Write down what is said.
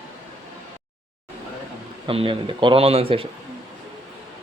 വളരെ കമ്മി. കമ്മിയാണല്ലേ കൊറോണ വന്നതിന് ശേഷം?